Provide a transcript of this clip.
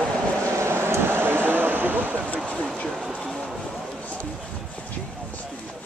They don't want to give up that big paycheck if you want to buy cheat and steal.